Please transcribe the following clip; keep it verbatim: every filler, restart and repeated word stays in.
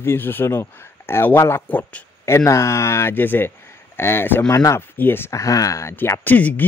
Afei nso so no ɛɛ Wollacott, ɛna gye sɛ ɛɛ sɛ Manaf, yes, aha, nti Atizigi.